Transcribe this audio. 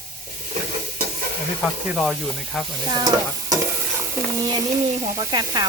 อันนี้ผักที่รออยู่นะครับ อันนี้ เจ้า กำลังผัก มีอันนี้มีหัวผักกาดขาว